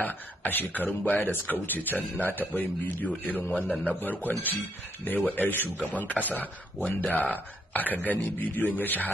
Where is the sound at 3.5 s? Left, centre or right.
Left.